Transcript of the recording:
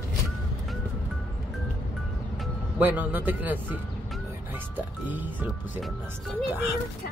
Bueno, no te creas, sí. Bueno, ahí está. Y se lo pusieron hasta acá.